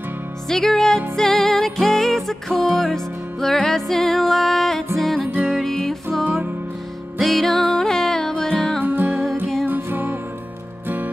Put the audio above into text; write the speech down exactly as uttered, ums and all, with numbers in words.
Cigarettes and a case of Coors, fluorescent lights and a dirty floor. They don't have what I'm looking for.